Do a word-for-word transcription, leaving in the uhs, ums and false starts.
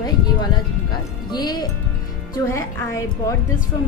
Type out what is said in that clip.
है ये वाला झुमका, ये जो है I bought this from.